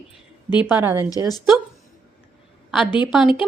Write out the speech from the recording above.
దీపారాధన చేస్తూ ఆ దీపానికి.